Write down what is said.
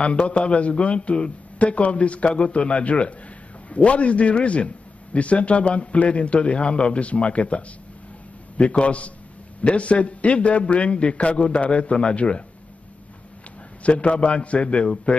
And daughter vessels going to take off this cargo to Nigeria. What is the reason? The central bank played into the hand of these marketers, because they said if they bring the cargo direct to Nigeria, central bank said they will pay.